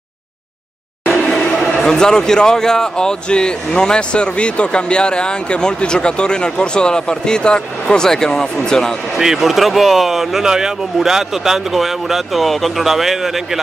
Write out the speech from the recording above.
Gonzalo Quiroga, oggi non è servito cambiare anche molti giocatori nel corso della partita, cos'è che non ha funzionato? Sì, purtroppo non abbiamo murato tanto come abbiamo murato contro Ravenna, neanche la